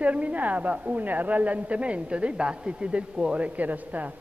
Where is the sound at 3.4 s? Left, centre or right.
Right.